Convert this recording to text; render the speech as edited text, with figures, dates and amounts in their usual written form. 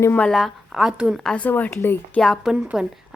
आणि मला आतून असं वाटलं की आपण पण.